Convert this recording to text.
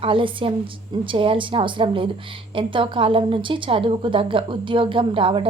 ఆలస్యం చేయాల్సిన అవసరం లేదు. ఎంతో కాలం నుంచి చదువుకు తగ్గ ఉద్యోగం రావడం.